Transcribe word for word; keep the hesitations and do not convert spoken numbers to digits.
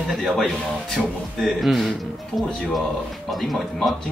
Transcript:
しないとやばいよなって思って、うんうん当時は、まだ今言ってマッチン